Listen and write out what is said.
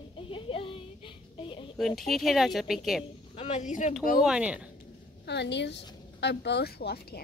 พื้นที่ที่เราจะไปเก็บ Mama, these are ทั่ว both. เนี่ย These are both left-handed.